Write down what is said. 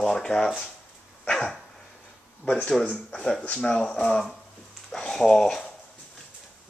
A lot of cats, but it still doesn't affect the smell. Oh.